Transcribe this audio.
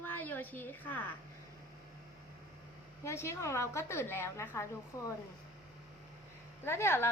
ว่าโยชิค่ะ โยชิของเราก็ตื่นแล้วนะคะทุกคน แล้วเดี๋ยวเรา